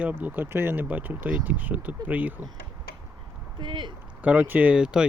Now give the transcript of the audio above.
Яблука, чого я не бачив, то я тільки що тут проїхав. Ти Коротше, той.